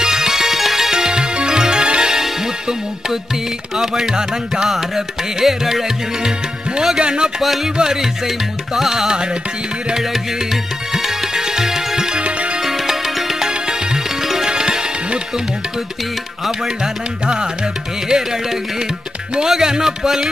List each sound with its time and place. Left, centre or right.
0.0 s music: centre
3.7 s music: centre
4.6 s music: centre
7.0 s speech: centre
7.4 s music: centre
7.7 s music: centre
10.5 s music: centre
12.2 s music: right
12.6 s music: centre
16.4 s music: centre
19.5 s music: centre